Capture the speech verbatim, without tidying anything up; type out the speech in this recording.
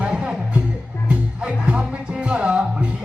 ให้ทำจริงๆเหรอ มันขี้